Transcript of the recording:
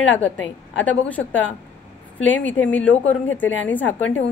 लागत नाही. आता बघू शकता फ्लेम इथे मी लो करून घेतलेले आणि झाकण ठेवून.